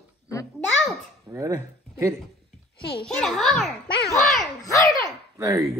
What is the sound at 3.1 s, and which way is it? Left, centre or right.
Speech, centre.